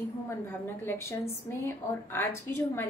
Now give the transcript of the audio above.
हूँ मनभावना कलेक्शंस में और आज की जो हमारी